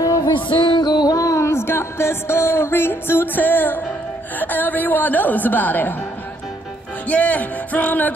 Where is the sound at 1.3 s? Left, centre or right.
Left.